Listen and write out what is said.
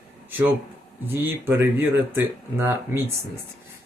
щоб її перевірити на міцність.